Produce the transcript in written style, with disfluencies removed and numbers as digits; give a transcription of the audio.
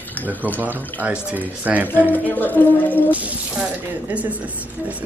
Liquor bottle, iced tea, same thing. It looked the same. Let's try to do this. Is